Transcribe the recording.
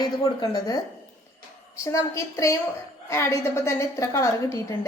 ചെയ്ത് കൊടുക്കേണ്ടത്. പക്ഷെ നമുക്ക് ഇത്രയും ആഡ് ചെയ്തപ്പോൾ തന്നെ ഇത്ര കളർ കിട്ടിയിട്ടുണ്ട്.